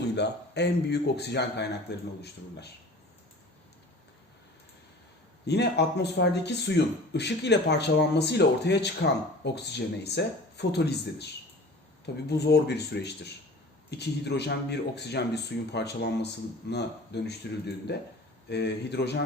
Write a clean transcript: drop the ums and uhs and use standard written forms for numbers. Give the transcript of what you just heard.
Yoluyla en büyük oksijen kaynaklarını oluştururlar. Yine atmosferdeki suyun ışık ile parçalanmasıyla ortaya çıkan oksijene ise fotoliz denir. Tabi bu zor bir süreçtir. İki hidrojen, bir oksijen bir suyun parçalanmasına dönüştürüldüğünde hidrojen